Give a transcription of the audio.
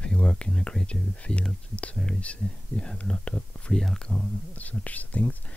If you work in a creative field, it's very easy. You have a lot of free alcohol, such things.